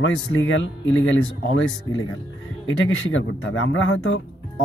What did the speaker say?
Always legal, illegal is always illegal. এটাকে স্বীকার করতে হবে। আমরা হয়তো।